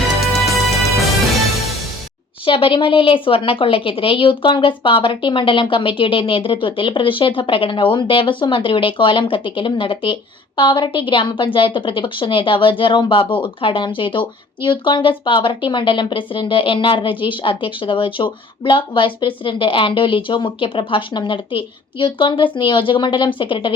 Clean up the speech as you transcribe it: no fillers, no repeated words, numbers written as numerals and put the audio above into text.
ശബരിമലയിലെ സ്വർണ്ണക്കൊള്ളയ്ക്കെതിരെ യൂത്ത് കോൺഗ്രസ് പാവറട്ടി മണ്ഡലം കമ്മിറ്റിയുടെ നേതൃത്വത്തിൽ പ്രതിഷേധ പ്രകടനവും ദേവസ്വം മന്ത്രിയുടെ കോലം കത്തിക്കലും നടത്തി. പാവറട്ടി ഗ്രാമപഞ്ചായത്ത് പ്രതിപക്ഷ നേതാവ് ജെറോം ബാബു ഉദ്ഘാടനം ചെയ്തു. യൂത്ത് കോൺഗ്രസ് പാവറട്ടി മണ്ഡലം പ്രസിഡന്റ് NR Rajeesh അധ്യക്ഷത വഹിച്ചു. Block vice president Anto Lijo മുഖ്യപ്രഭാഷണം നടത്തി. യൂത്ത് കോൺഗ്രസ് നിയോജകമണ്ഡലം സെക്രട്ടറി.